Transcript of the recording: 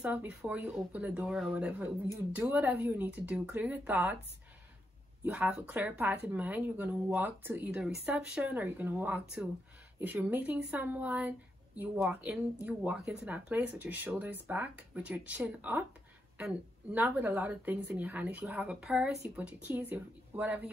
Before you open the door or whatever, you do whatever you need to do. Clear your thoughts. You have a clear path in mind. You're going to walk to either reception or you're going to walk to, if you're meeting someone, you walk into that place with your shoulders back, with your chin up, and not with a lot of things in your hand. If you have a purse, you put your keys, your whatever.